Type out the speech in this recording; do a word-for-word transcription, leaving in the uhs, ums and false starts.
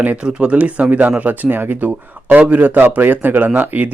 ನೇತೃತ್ವದಲ್ಲಿ ಸಂವಿಧಾನ ರಚನೆಯಾಗಿದ್ದು, ಅವಿರತ ಪ್ರಯತ್ನಗಳನ್ನು ಈ.